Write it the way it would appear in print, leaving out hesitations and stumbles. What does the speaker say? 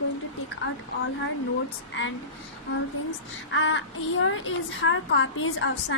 Going to take out all her notes and all things. Here is her copies of.